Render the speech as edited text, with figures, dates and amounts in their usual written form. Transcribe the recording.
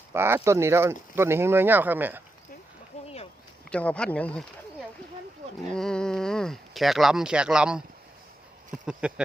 ป้าต้นนี้แล้วต้นนี้แห้งน้อยเงาครับแม่ บักฮุ่งอีหยัง จังหวะพันธุ์หยัง พันอีหยังคือพันขวด แขกลำแขกลำ